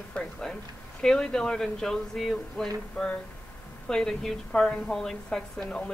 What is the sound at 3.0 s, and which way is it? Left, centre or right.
Speech, centre.